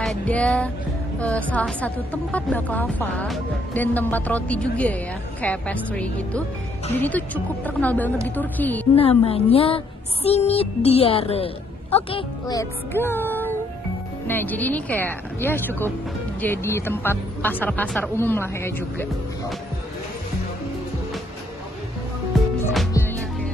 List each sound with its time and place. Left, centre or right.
0.0 s speech: centre
9.2 s music: left
14.2 s speech: centre
22.9 s music: centre